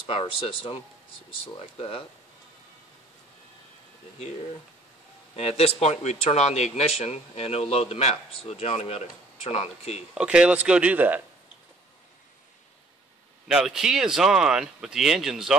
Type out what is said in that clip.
Power system. So we select that. Here. And at this point, we turn on the ignition and it'll load the map. So Johnny, we ought to turn on the key. Okay, let's go do that. Now the key is on, but the engine's